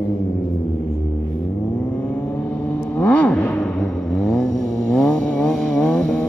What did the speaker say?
(no speech)